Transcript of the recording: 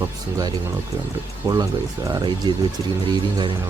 പപ്സും കാര്യങ്ങളൊക്കെ ഉണ്ട്. കൊള്ളാം ഗൈസ്, അറേഞ്ച് ചെയ്ത് വെച്ചിരിക്കുന്ന രീതിയും കാര്യങ്ങളും.